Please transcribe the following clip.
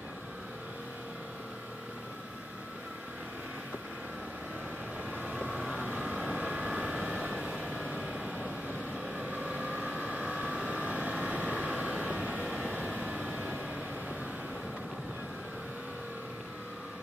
(no speech)